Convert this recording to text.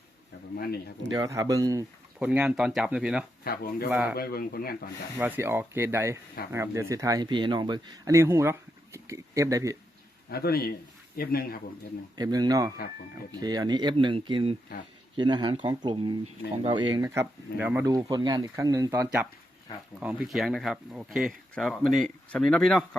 ครับประมาณนี้ครับผม เดี๋ยวถาเบิ่งผลงานตอนจับนะพี่เนาะ ครับผมเดี๋ยว ว่า ไปเบิ่งผลงานตอนจับ ว่าสิออกเกรดใด ครับ นะครับเดี๋ยวสิทายให้พี่ให้น้องเบิ่งอันนี้ฮู้เนาะ F ใดพี่ ตัวนี้ F1 ครับผม F1 F1 เนาะ ครับผม โอเคอันนี้ F1 กิน ครับ กินอาหารของกลุ่มของเราเองนะครับ เดี๋ยวมาดูผลงานอีกครั้งหนึ่งตอนจับ ครับผม ของพี่เขียงนะครับ โอเคครับวันนี้สำนีเนาะพี่เนาะ